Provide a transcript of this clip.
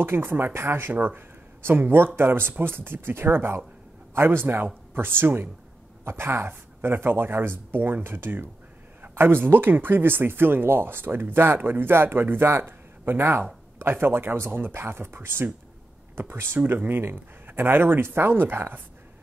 Looking for my passion or some work that I was supposed to deeply care about. I was now pursuing a path that I felt like I was born to do. I was looking previously feeling lost. Do I do that? Do I do that? Do I do that? But now I felt like I was on the path of pursuit, the pursuit of meaning. And I'd already found the path.